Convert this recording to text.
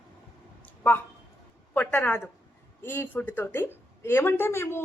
బా పొట్ట రాదు ఈ ఫుడ్ తోటి. ఏమంటే మేము.